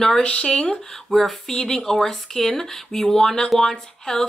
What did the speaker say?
Nourishing, we're feeding our skin. We want healthy.